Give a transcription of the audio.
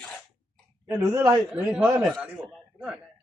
ကဲလူသေးလိုက်လူရင်ခေါ်ရမယ်။